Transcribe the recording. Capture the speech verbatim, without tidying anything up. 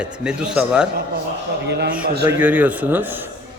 Evet, Medusa var. Bak bak bak, bak yılan Şurada görüyorsunuz.